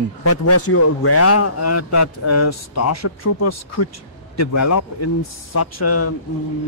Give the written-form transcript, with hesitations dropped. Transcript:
But was you aware that Starship Troopers could develop in such a